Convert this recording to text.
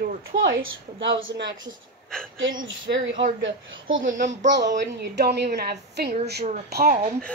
Door twice, but that was an accident. It's very hard to hold an umbrella when you don't even have fingers or a palm.